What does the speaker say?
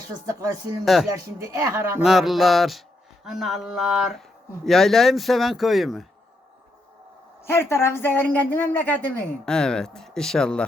Fıstıklar sürmüşler şimdi. Haranlar. Narlar. Analar. Yaylayı mı seven köyü mü? Her tarafı severim kendi memleketimi. Evet, inşallah.